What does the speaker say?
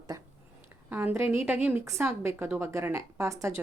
ಅಂದರೆ ನೀಟಾಗಿ ಮಿಕ್ಸ್ ಆಗಬೇಕದು ಒಗ್ಗರಣೆ ಪಾಸ್ತಾ ಜೊತೆ.